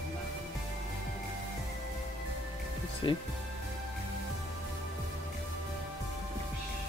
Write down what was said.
You see?